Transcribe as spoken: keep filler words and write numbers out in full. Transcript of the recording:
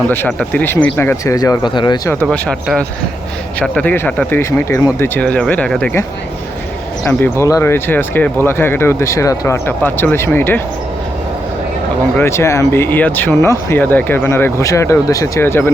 সন্ধ্যা সাতটা তিরিশ মিনিট নাগাদ ছেড়ে যাওয়ার কথা রয়েছে, অথবা সাতটা সাতটা থেকে সাতটা তিরিশ মিনিট এর মধ্যেই ছেড়ে যাবে ঢাকা থেকে। এমভি ভোলা রয়েছে আজকে ভোলা খেয়াঘাটের উদ্দেশ্যে রাত্র আটটা পাঁচচল্লিশ মিনিটে এবং রয়েছে এমভি ইয়াদ শূন্য, ইয়াদ একের ব্যানারে ঘোষাঘাটের উদ্দেশ্যে ছেড়ে যাবে।